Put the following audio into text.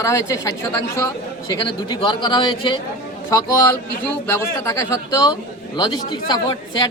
করা হয়েছে 60%, সেখানে দুটি ঘর করা হয়েছে। সকল কিছু ব্যবস্থা থাকা সত্ত্বেও logistic support set.